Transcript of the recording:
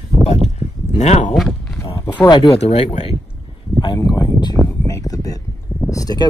But now, before I do it the right way, I'm going to make the bit stick out.